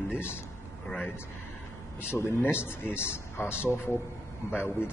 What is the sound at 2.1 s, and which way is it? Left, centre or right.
A man's voice, left.